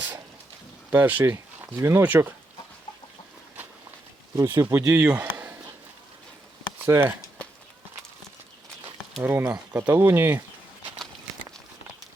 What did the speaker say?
Перший дзвіночок про цю подію. Це грона Каталонії.